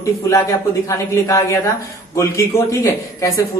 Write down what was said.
फुला के आपको दिखाने के लिए कहा गया था गोल्की को, ठीक है, कैसे।